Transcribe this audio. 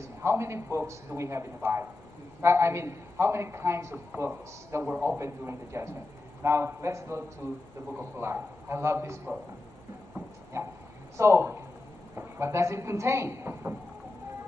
How many books do we have in the Bible? I mean, how many kinds of books that were opened during the judgment? Now, let's go to the book of life. I love this book. Yeah. So, what does it contain?